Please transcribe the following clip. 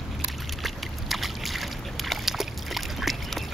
(no speech)